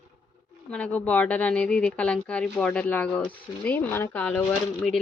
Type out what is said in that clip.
మనకు బార్డర్ అనేది ఇది కలంకారీ బార్డర్ లాగా వస్తుంది. మనకు all over middle.